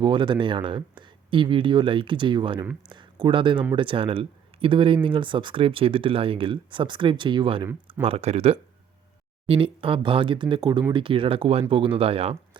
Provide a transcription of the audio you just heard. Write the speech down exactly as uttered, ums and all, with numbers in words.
അതുപോലെ തന്നെയാണ് ഈ വീഡിയോ ലൈക്ക് ചെയ്യുവാനും കൂടാതെ നമ്മുടെ ചാനൽ ഇതുവരെയും നിങ്ങൾ സബ്സ്ക്രൈബ് ചെയ്തിട്ടില്ല എങ്കിൽ സബ്സ്ക്രൈബ് ചെയ്യുവാനും മറക്കരുത്. ഇനി ആ ഭാഗ്യത്തിന്റെ കൊടുമുടി കീഴടക്കുവാൻ പോകുന്നതായ.